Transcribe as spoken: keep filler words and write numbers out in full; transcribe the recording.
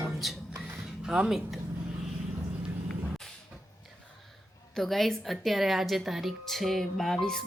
છે અમિત. તો ગાઈઝ, અત્યારે આજે તારીખ છે બાવીસ.